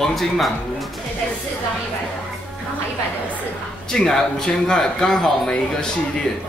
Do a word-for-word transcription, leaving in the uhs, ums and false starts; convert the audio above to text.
黄金满屋。对对，四张一百多，刚好一百六十四套。进来五千块，刚好每一个系列。